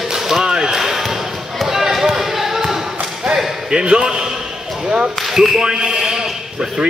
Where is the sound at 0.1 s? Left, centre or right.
Centre.